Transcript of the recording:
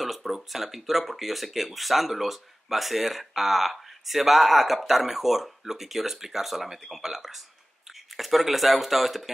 Los productos en la pintura, porque yo sé que usándolos se va a captar mejor lo que quiero explicar solamente con palabras. Espero que les haya gustado este pequeño.